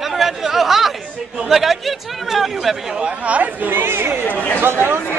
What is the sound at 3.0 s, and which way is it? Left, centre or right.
Speech, right.